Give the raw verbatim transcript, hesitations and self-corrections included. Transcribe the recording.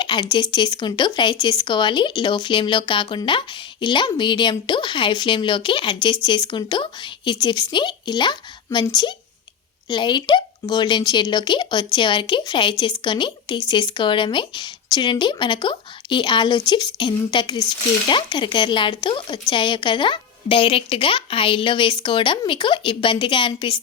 Adjust చేసుకుంటూ fry చేసుకోవాలి. లో ఫ్లేమ్లో కాకుండా ఇలా medium to high ఫ్లేమ్లోకి adjust చేసుకుంటూ ఈ చిప్స్ని ఇలా మంచి లైట్ గోల్డెన్ షేడ్లోకి వచ్చే వరకు ఫ్రై చేసుకొని తీసేసుకోవడమే. చూడండి, మనకు ఈ ఆలూ చిప్స్ ఎంత క్రిస్పీగా కరకరలాడుతూ వచ్చాయో కదా. డైరెక్ట్గా ఆయిల్లో వేసుకోవడం మీకు ఇబ్బందిగా అనిపిస్తుంది.